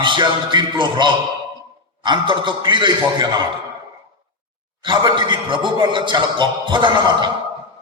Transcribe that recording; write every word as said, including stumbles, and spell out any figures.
విషయాలు తీర్పులోకి రావు, అంతటితో క్లియర్ అయిపోతాయి అన్నమాట. కాబట్టి ఇది ప్రభు వల్ల చాలా గొప్పదన్నమాట.